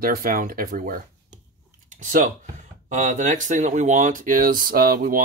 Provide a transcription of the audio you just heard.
They're found everywhere. So the next thing that we want is we want